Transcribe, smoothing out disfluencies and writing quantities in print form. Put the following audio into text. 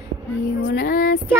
Y una.